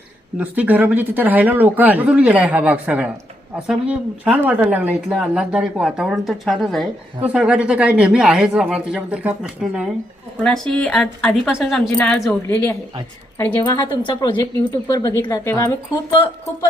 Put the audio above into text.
नुसती घरं म्हणजे तिथे राहायला लोक आले, बदलून गेलाय हा भाग सगळा. असं म्हणजे छान वाटायला लागला. इथलं आल्हाददायक वातावरण तर छानच आहे. तो सहकार्य तर काही नेहमी आहेच आम्हाला, त्याच्याबद्दल काय प्रश्न नाही. कोकणाशी आधीपासूनच आमची नाळ जोडलेली आहे. आणि जेव्हा हा तुमचा प्रोजेक्ट यूट्यूबवर बघितला तेव्हा आम्ही खूप खूप.